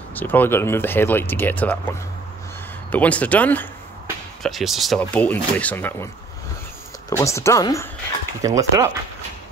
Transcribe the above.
So you probably got to remove the headlight to get to that one. But once they're done, in fact, here's still a bolt in place on that one. But once they're done, you can lift it up.